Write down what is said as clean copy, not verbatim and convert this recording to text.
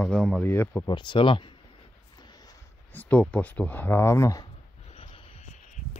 Veoma lijepa parcela, 100% ravno.